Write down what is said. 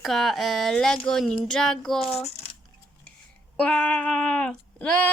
Lego Ninjago. Wow!